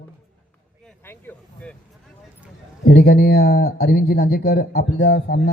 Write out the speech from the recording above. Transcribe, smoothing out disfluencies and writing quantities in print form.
या ठिकाणी अरविंदजी लांजेकर आपला सामना.